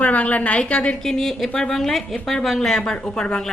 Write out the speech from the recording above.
বাংলার নায়িকাদেরকে নিয়ে এপার বাংলায়, এপার বাংলায় আবার ওপার বাংলার।